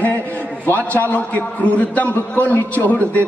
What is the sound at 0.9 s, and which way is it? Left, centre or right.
A man's voice, left.